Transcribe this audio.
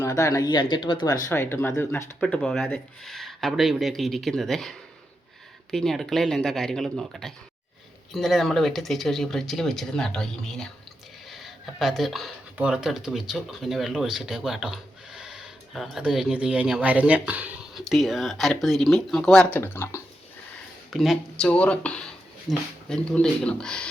അതാണ് ഈ 5-8-10 വർഷമായിട്ടും അത് നഷ്ടപ്പെട്ടു പോകാതെ അവിടെ ഇവിടെയൊക്കെ ഇരിക്കുന്നത്. പിന്നെ അടുക്കളയിൽ എന്താ കാര്യങ്ങളും നോക്കട്ടെ. ഇന്നലെ നമ്മൾ വെട്ടി തേച്ച് കഴുകി ഫ്രിഡ്ജിൽ വെച്ചിരുന്ന കേട്ടോ ഈ മീൻ. അപ്പം അത് പുറത്തെടുത്ത് വെച്ചു. പിന്നെ വെള്ളം ഒഴിച്ചിട്ടേക്കും കേട്ടോ. അത് കഴിഞ്ഞത് ഞാൻ വരഞ്ഞ് അരപ്പ് തിരുമ്മി നമുക്ക് വറുത്തെടുക്കണം. പിന്നെ ചോറ് വെന്തുകൊണ്ടിരിക്കണം.